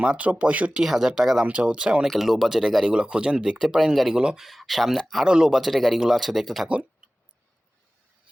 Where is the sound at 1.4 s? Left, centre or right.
Right.